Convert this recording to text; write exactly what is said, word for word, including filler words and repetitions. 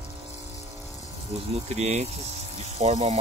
os nutrientes de forma